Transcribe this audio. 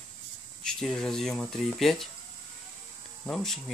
4 разъема 3,5. Наушник.